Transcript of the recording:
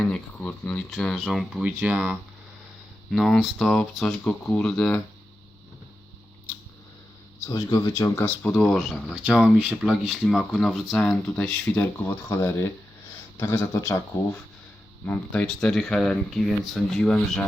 Kurde, no liczyłem, że on pójdzie, a non stop coś go, kurde, coś go wyciąga z podłoża. Zachciało mi się plagi ślimaku, nawrzucałem tutaj świderków od cholery, trochę zatoczaków. Mam tutaj 4 helenki, więc sądziłem, że